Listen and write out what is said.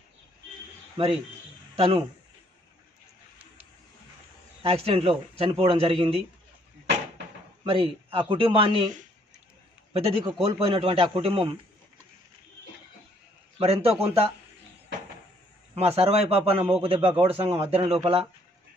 మరి తను యాక్సిడెంట్లో చనిపోవడం జరిగింది. మరి ఆ కుటుంబాన్ని పెద్ద దిక్కు కోల్పోయినటువంటి ఆ కుటుంబం మరి ఎంతో కొంత మా సర్వాయి పాపన్న మోకుదెబ్బ గౌడ సంఘం ఆధ్వర్యం లోపల.